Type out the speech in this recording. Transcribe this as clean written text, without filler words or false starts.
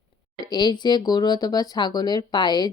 এই যে গরু অথবা ছাগলের পায়ে।